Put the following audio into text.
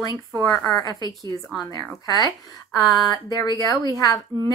Link for our FAQs on there, okay? There we go. We have